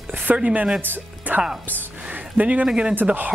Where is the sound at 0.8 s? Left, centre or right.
Right.